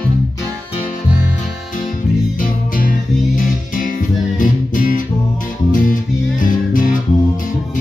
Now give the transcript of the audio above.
Cristo me dice con tierno amor.